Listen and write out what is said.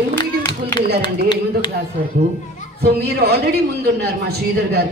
Telugu medium స్కూల్కి వెళ్ళారండి 8వ క్లాస్ వరకు. సో మీరు ఆల్రెడీ ముందున్నారు మా శ్రీధర్ గారు.